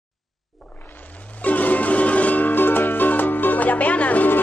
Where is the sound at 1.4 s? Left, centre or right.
Left.